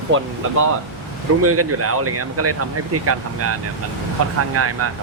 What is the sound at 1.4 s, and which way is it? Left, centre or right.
Speech, right.